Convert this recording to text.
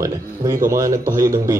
Gayunpaman, nagpahayag ang